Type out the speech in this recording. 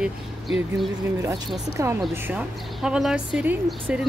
Gümbür gümbür açması kalmadı şu an. Havalar serin serin.